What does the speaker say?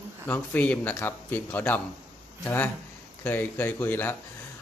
น้องฟิล์มนะครับ ฟิล์มขาวดำใช่ไหมเคยคุยแล้ว